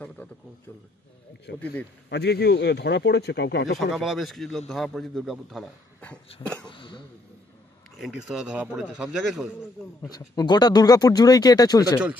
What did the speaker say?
হবে ততক্ষণ চলবে প্রতিদিন। আজকে কি ধরা পড়েছে কাউকে আটক? সকালবেলা বেশ কিছু লোক ধরা পড়েছে দুর্গাপুর থানায়, এন্টিস্তলা ধরা পড়েছে, সব জায়গায় চলছে। গোটা দুর্গাপুর জুড়েই কি এটা চলছে? চলছে।